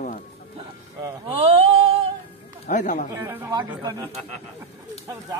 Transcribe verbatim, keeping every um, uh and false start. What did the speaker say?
এই।